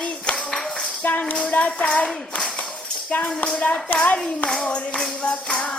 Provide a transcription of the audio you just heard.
કાનુડા તારી, કાનુડા તારી મોરલી વખાણ.